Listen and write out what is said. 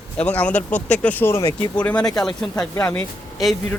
এবং আমাদের প্রত্যেকটা শোরুমে কী পরিমাণে কালেকশন থাকবে আমি এই ভিডিও।